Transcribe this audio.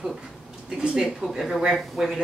Poop, because they poop everywhere when we